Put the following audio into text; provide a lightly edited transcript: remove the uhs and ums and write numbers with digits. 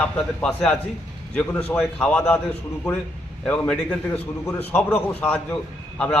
আপনাদের পাশে আছি, যে কোনো সময় খাওয়া দাওয়া থেকে শুরু করে এবং মেডিকেল থেকে শুরু করে সব রকম সাহায্য আমরা।